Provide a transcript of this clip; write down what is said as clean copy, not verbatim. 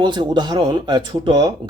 বলছে উদাহরণ, ছোট।